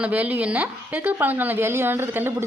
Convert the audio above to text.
Value என்ன, பெருக்கல் பலனுக்கான value என்னன்றது கண்டுபிடிச்சி.